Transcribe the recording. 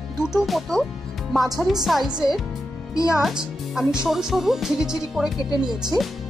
দুটো মতো মাঝারি সাইজের পেঁয়াজ আমি সরু সরু ঝিরিঝিরি করে কেটে নিয়েছি।